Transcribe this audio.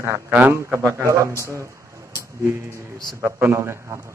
Kebakaran itu disebabkan oleh hal-hal.